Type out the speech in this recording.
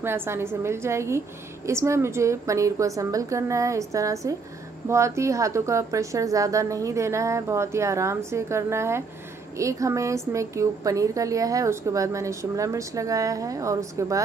में आसानी से मिल जाएगी। इसमें मुझे पनीर को असेंबल करना है इस तरह से। बहुत ही हाथों का प्रेशर ज़्यादा नहीं देना है, बहुत ही आराम से करना है। एक हमें इसमें क्यूब पनीर का लिया है, उसके बाद मैंने शिमला मिर्च लगाया है और उसके बाद।